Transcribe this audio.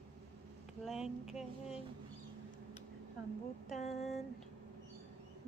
Kelengkeng, rambutan.